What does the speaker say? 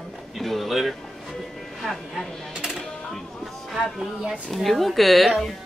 You doing it later? Probably, I don't know. Jesus. Probably, yes. You look good. No.